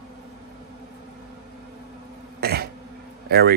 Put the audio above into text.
There we